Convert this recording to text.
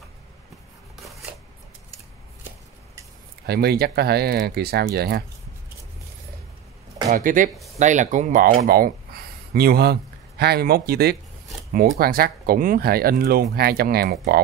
Hệ mi chắc có thể kỳ sau về ha. Rồi kế tiếp đây là cũng bộ nhiều hơn 21 chi tiết, mũi khoan sắt cũng hệ in luôn, 200.000 một bộ.